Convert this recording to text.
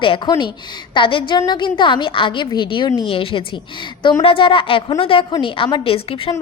দেখোনি তাদের জন্য কিন্তু আমি আগে ভিডিও নিয়ে এসেছি। তোমরা যারা এখনও দেখোনি, আমার ডেসক্রিপশান।